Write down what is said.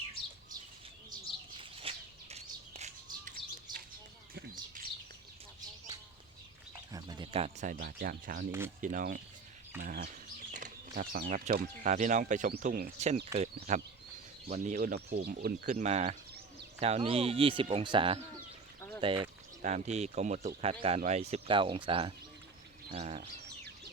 บรรยากาศใส่บาตรยามเช้านี้พี่น้อง มา รับฟังรับชมพาพี่น้องไปชมทุ่งเช่นเคยนะครับ วันนี้อุณหภูมิอุ่นขึ้นมา เช้านี้ 20 องศา แต่ตามที่กรมอุตุคาดการไว้ 19 องศา